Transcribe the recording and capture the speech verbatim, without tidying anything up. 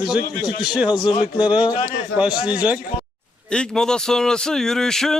İki kişi hazırlıklara başlayacak. İlk mola sonrası yürüyüşü.